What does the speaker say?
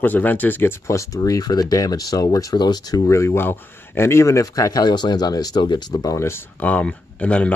Ventus gets +3 for the damage, so it works for those two really well. And even if Krakelios lands on it, it still gets the bonus. And then